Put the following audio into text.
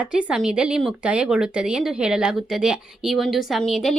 ರಾತ್ರಿ ಸಮಯದಲ್ಲಿ ಮುಕ್ತಾಯಗೊಳ್ಳುತ್ತದೆ ಎಂದು ಹೇಳಲಾಗುತ್ತದೆ. ಈ ಒಂದು ಸಮಯದಲ್ಲಿ.